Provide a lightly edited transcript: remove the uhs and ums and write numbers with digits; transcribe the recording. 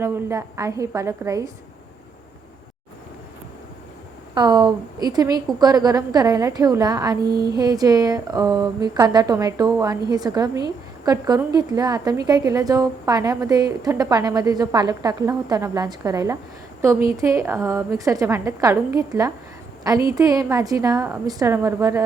बनवला आहे पालक राईस. इथे मी कुकर गरम करायला ठेवला आणि हे जे मी कांदा, टोमॅटो आणि हे सगळं मी कट करून घेतलं. आता मी काय केलं, जो पाण्यामध्ये, थंड पाण्यामध्ये जो पालक टाकला होता ना ब्लांच करायला, तो मी इथे मिक्सरच्या भांड्यात काढून घेतला. आणि इथे माझी ना मिस्टरांबरोबर.